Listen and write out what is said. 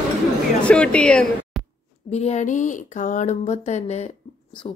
Shoot ചെയ്യാന്ന്. ബിരിയാണി കാണുമ്പോൾ തന്നെ.